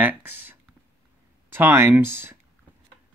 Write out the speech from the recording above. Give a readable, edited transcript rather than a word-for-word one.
X times